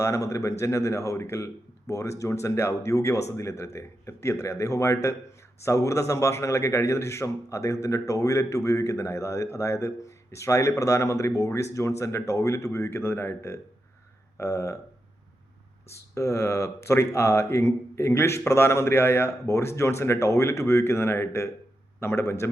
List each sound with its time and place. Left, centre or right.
0.0 s speech: left
15.9 s speech: left